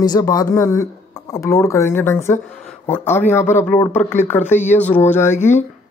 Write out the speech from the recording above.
इसे बाद में अपलोड करेंगे ढंग से। और अब यहाँ पर अपलोड पर क्लिक करते ही ये शुरू हो जाएगी।